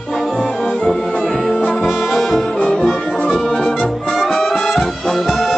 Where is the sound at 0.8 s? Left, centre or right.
Centre.